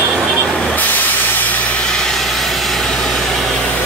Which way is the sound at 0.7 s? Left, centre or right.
Left.